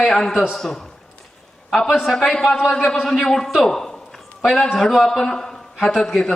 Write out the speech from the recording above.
अंत असतो. आपण सकाळी 5 वाजल्यापासून जे उठतो, पहिला झाडू आपण हातात घेत.